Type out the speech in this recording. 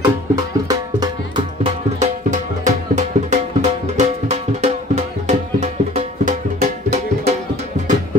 (no speech)